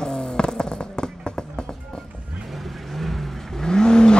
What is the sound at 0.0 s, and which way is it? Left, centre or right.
Fireworks, left.